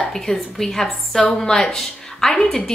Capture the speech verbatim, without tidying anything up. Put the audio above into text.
Because we have so much. I need to